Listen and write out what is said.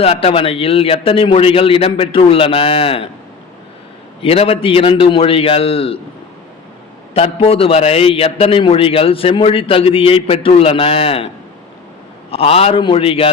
அட்டவணையில் எத்தனை மொழிகள் இடம்பெற்று உள்ளன? 22 மொழிகள். தற்போது வரை எத்தனை மொழிகள் செம்மொழி தகுதியை பெற்றுள்ளன? 6 மொழிகள்.